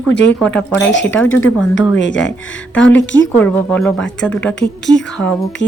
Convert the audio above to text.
যেই কটা পড়াই সেটাও যদি বন্ধ হয়ে যায় তাহলে কি করব বলো? বাচ্চা দুটাকে কি খাওয়াবো, কি